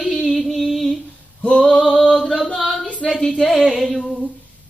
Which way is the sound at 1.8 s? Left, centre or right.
Centre.